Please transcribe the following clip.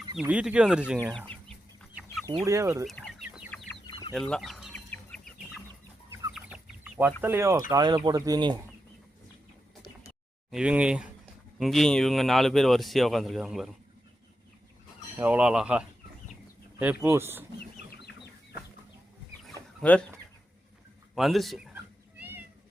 வீட்டுக்கே வந்துருச்சுங்க, கூடயே வருது எல்லாம். பத்தலையோ காலையில் போட்ட தீனி. இவங்க இங்கேயும் இவங்க 4 பேர் வரிசையாக உட்காந்துருக்காங்க பாருங்க, எவ்வளோ அழகா. ஏ பூஸ் வேர் வந்துருச்சு.